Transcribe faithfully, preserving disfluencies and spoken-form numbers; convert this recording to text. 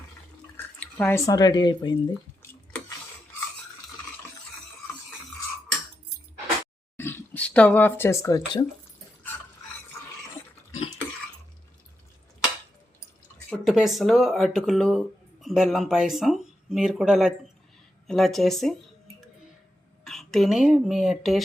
పాయసం ready అయిపోయింది. Stove off చేసుకోవచ్చు. పుట్టు పెసలు, అటుకులు, బెల్లం పాయసం మీరు కూడా ఇలా ఇలా చేసి తిని మీ టేస్ట్.